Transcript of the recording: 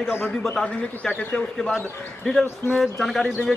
का ओवरव्यू बता देंगे कि क्या कैसे है, उसके बाद डिटेल्स में जानकारी देंगे।